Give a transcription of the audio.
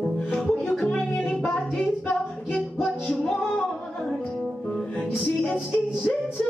Well, you can ring anybody's bell and get what you want. You see, it's easy to